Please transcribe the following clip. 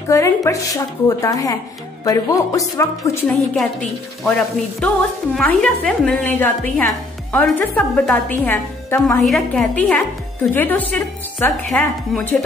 करण पर शक होता है, पर वो उस वक्त कुछ नहीं कहती और अपनी दोस्त माहिरा से मिलने जाती है और उसे सब बताती है। तब माहिरा कहती है, तुझे तो सिर्फ शक है, मुझे तो।